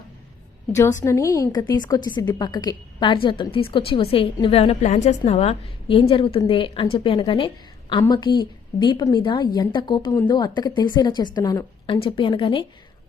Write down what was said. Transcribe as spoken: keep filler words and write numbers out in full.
జ్యోత్స్నని ఇంకా తీసుకొచ్చేసిద్ది పక్కకి. పారిజాతం తీసుకొచ్చి, వసే నువ్వేమైనా ప్లాన్ చేస్తున్నావా, ఏం జరుగుతుంది అని చెప్పి అనగానే, అమ్మకి దీపం మీద ఎంత కోపం ఉందో అత్తకి తెలిసేలా చేస్తున్నాను అని చెప్పి అనగానే.